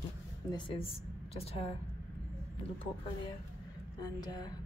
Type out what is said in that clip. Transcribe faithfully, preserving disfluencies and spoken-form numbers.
And this is just her little portfolio, and uh,